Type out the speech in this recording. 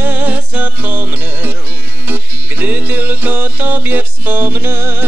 Zapomnę, gdy tylko tobie wspomnę.